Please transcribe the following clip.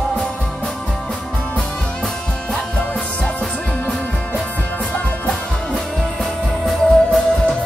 And though it's just a dream, it feels like I'm here.